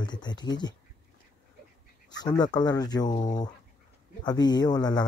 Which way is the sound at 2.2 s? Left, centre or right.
Centre.